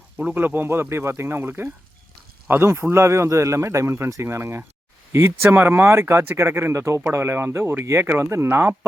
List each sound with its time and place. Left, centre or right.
0.3 s speech: right